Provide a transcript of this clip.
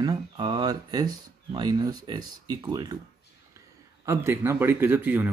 ना, R S minus S equal to. अब देखना बड़ी गजब चीज़ होने।